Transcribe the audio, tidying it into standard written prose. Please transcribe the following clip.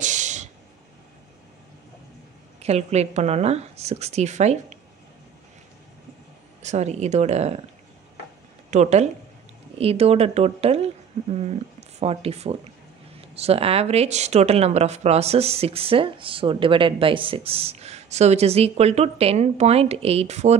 Calculate பண்ணோன்னா 65, sorry, இதோட total 44. So average total number of process 6, so divided by 6, so which is equal to 10.84.